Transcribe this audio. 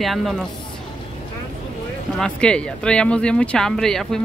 Paseándonos. Nomás que ya traíamos bien mucha hambre, ya fuimos.